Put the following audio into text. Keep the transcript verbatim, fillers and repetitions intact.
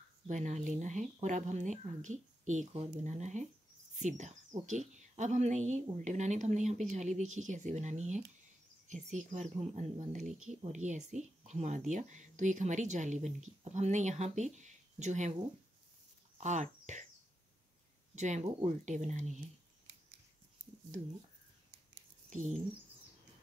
बना लेना है और अब हमने आगे एक और बनाना है सीधा। ओके, अब हमने ये उल्टे बनाने, तो हमने यहाँ पे जाली देखी कैसे बनानी है, ऐसे एक बार घुम अंदर लेके और ये ऐसे घुमा दिया तो एक हमारी जाली बन गई। अब हमने यहाँ पे जो है वो आठ जो है वो उल्टे बनाने हैं, दो तीन।